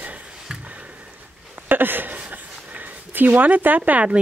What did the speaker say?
If you want it that badly,